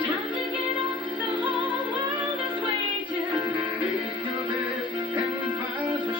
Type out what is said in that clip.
Time to get up, the whole world is waiting. Make your bed and find your